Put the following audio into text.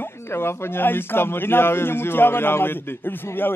Kewafunye Mr. Mutyaba, ebizibu byawedde. Ebizibu.